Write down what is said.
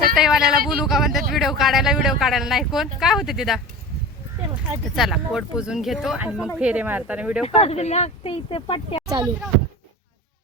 चटईवाल्याला बोलू का म्हणतात व्हिडिओ काढायला, व्हिडिओ काढायला नाही कोण. काय होते तिथं? तर चला, पोट पुजून घेतो आणि मग फेरे मारताना व्हिडिओ काढतो. लागते इथे पट्ट्या चालू.